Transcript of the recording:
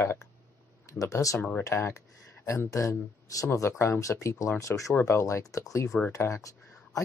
Attack and the Bessemer attack, and then some of the crimes that people aren't so sure about, like the Cleaver attacks. I